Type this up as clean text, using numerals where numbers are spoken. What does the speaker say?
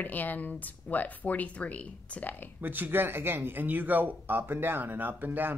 And what, 43 today. But you go again, and you go up and down and up and down.